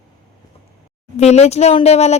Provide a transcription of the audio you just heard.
విలేజ్లో ఉండే వాళ్ళ.